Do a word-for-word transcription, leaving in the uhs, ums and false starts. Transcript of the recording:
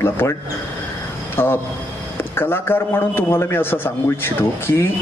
पण अ, कलाकार म्हणून तुम्हाला मी असं सांगू इच्छितो की.